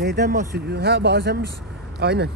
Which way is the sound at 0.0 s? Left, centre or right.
Right.